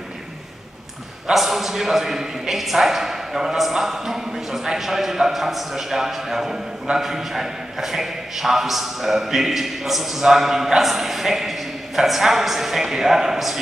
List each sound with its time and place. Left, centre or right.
1.3 s a man's voice: centre